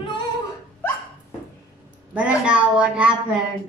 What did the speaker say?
No. Belinda, what happened?